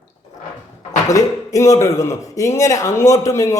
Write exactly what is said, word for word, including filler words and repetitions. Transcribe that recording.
അപ്പോൾ ഇത് ഇങ്ങോട്ട് ഒഴുകുന്നു. ഇങ്ങനെ അങ്ങോട്ടും ഇങ്ങോട്ടും.